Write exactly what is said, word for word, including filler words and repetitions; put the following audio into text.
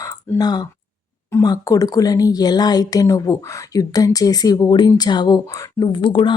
నా మా కొడుకులని ఎలా అయితే నువ్వు యుద్ధం చేసి ఓడించావో నువ్వు కూడా.